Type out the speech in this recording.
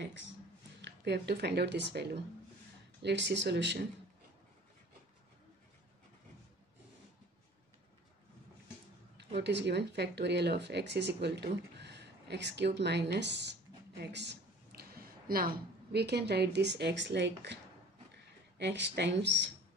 X. We have to find out this value. Let's see solution. What is given? Factorial of x is equal to x cube minus x. Now we can write this x like x times